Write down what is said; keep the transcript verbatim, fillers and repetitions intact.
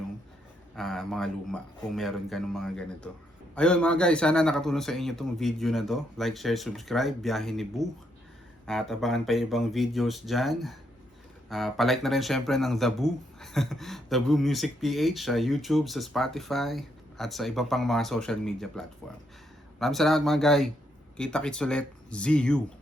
Yung ah, mga luma kung meron ka ng mga ganito. Ayun mga guys, sana nakatulong sa inyo tong video na to. Like, share, subscribe, Biyahe ni Boo. At abangan pa yung ibang videos dyan. Uh, palike na rin syempre ng The Boo. The Boo Music P H sa YouTube, sa Spotify, at sa iba pang mga social media platform. Maraming salamat mga guys. Kita-kits ulit. See you!